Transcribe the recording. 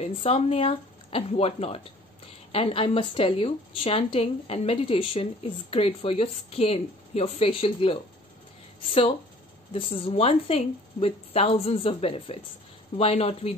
Insomnia and whatnot. And I must tell you, chanting and meditation is great for your skin, your facial glow. So, this is one thing with thousands of benefits. Why not we